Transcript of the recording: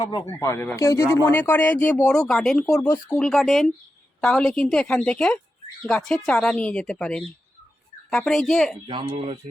সব রকম পাওয়া যাবে। কেউ যদি মনে করে যে বড় গার্ডেন করব, স্কুল গার্ডেন, তাহলে কিন্তু এখান থেকে গাছের চারা নিয়ে যেতে পারেন। তারপরে এই যে জামরুল আছে।